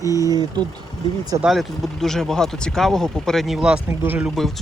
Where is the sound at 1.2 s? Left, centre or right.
Centre.